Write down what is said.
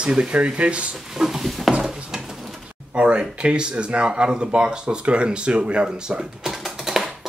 See the carry case? All right, case is now out of the box. Let's go ahead and see what we have inside.